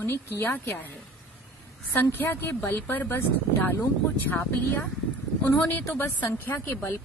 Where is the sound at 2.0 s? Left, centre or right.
Left.